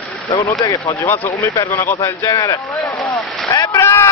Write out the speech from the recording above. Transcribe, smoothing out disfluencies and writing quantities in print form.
Secondo te che fa? Oggi non mi perdo una cosa del genere? E bravo!